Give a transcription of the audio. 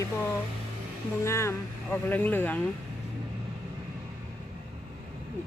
บ่งาม ออกเหลืองๆ